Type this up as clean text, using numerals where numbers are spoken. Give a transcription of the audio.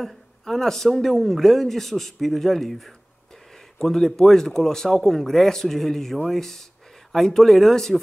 A nação deu um grande suspiro de alívio. Quando depois do colossal Congresso de Religiões, a intolerância e o